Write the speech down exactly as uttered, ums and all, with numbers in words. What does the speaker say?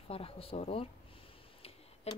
فرح وسرور.